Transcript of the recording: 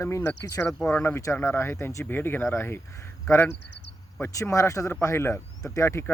मी नक्कीच शरद पवारांना विचारणार आहे, त्यांची भेट घेणार आहे. कारण पश्चिम महाराष्ट्र जर पाहिलं तर त्या ठिकाणी.